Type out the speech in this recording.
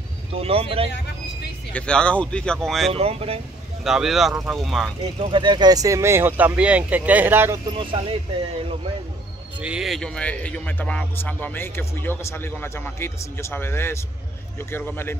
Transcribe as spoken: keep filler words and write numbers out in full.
¿Tu nombre? Que se haga justicia. Que se haga justicia con eso. ¿Tu nombre? David de la Rosa Guzmán. Y tú qué tienes que decir, mijo, también, que qué raro tú no saliste en los medios. Sí, ellos me, ellos me estaban acusando a mí, que fui yo que salí con la chamaquita sin yo saber de eso. Yo quiero que me le